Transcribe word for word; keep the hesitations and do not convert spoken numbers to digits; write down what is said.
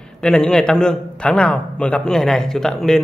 Đây là những ngày tam nương, tháng nào mà gặp những ngày này chúng ta cũng nên.